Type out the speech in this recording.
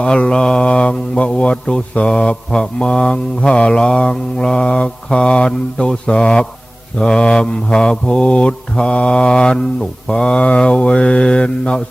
ลัง ภะวะตุ สัพพะมังคะลัง รักขันตุ สัพพะพุทธานุภาเวนะ